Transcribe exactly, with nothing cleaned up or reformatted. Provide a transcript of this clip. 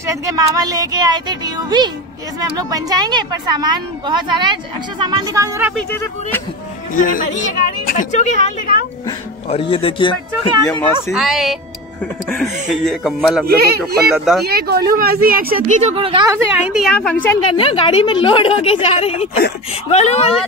अक्षत के मामा लेके आए थे टीयूवी, जिसमें हम लोग बन जाएंगे, पर सामान बहुत सारा है। अक्षत सामान दिखाओ जरा पीछे से पूरी ये भरी है गाड़ी। बच्चों के हाल दिखाओ। और ये देखिए, ये मौसी, ये कम्बल हम लोगों के ऊपर लदा। ये गोलू मौसी अक्षत की जो गुड़गांव से आई थी यहाँ फंक्शन करने, गाड़ी में लोड होके जा रही है। गोलू मौसी।